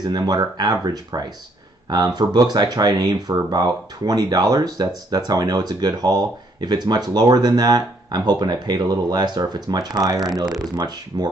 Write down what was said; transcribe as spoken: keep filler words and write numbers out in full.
And then what our average price. Um, for books, I try and aim for about twenty dollars. That's, that's how I know it's a good haul. If it's much lower than that, I'm hoping I paid a little less, or if it's much higher, I know that it was much more.